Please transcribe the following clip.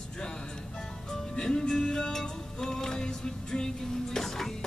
Dry. And them good old boys were drinking whiskey.